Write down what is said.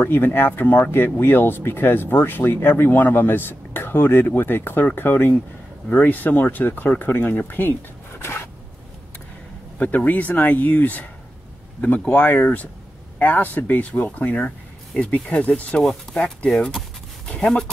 Even aftermarket wheels, because virtually every one of them is coated with a clear coating very similar to the clear coating on your paint. But the reason I use the Meguiar's acid-based wheel cleaner is because it's so effective.